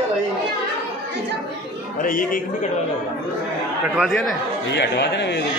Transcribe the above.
अरे ये केक भी कटवाना होगा। कटवा दिया ना? ये हटवा देना।